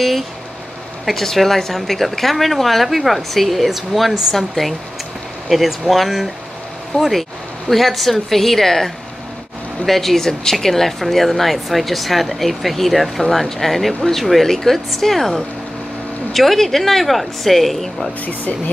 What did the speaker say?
I just realized I haven't picked up the camera in a while, have we, Roxy? It is 1 something. It is 1:40. We had some fajita veggies and chicken left from the other night, so I just had a fajita for lunch, and it was really good still. Enjoyed it, didn't I, Roxy? Roxy's sitting here.